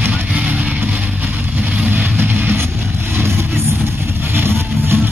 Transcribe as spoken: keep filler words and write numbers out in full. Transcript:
(no speech)